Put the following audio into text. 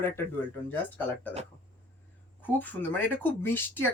একটা dual tone, just কালারটা দেখো, খুব সুন্দর, মানে এটা খুব মিষ্টি।